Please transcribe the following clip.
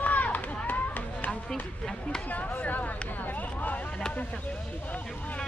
I think she's upset, and I think that's what she told me.